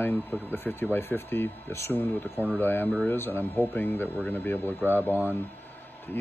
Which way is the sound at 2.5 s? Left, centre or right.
Left.